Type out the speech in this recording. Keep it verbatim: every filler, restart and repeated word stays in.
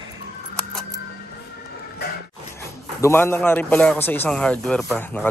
Dumaan na nga rin pala ako sa isang hardware pa. Naka